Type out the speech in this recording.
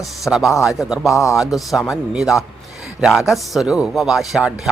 സ്രവാ ചതുർഭാഗുസമന്വിത രാഗസ്വരൂപവാശാഢ്യ.